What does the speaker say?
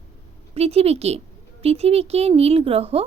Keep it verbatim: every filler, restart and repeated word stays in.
পৃথিবীকে পৃথিবীকে নীল গ্রহ।